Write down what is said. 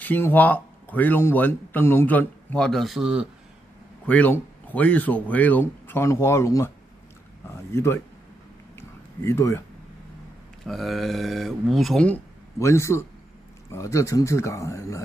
青花夔龙纹灯笼尊，画的是夔龙，回首夔龙穿花龙啊，一对，一对啊，五重纹饰啊，这层次感很。